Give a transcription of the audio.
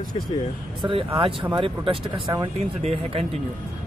किस लिए है? सर, आज हमारे प्रोटेस्ट का 17th day है कंटिन्यू।